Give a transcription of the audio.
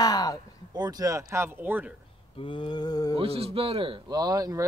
Or to have order? Boo. Which is better, law and